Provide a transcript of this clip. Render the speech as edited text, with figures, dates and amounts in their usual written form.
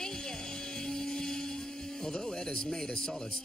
Thank you. Although Ed has made a solid